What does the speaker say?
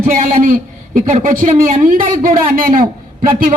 చేయాలని ఇక్కడికి వచ్చిన మీ అందరికి కూడా నేను ప్రతి.